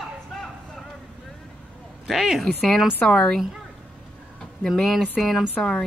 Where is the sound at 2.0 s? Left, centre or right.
Centre.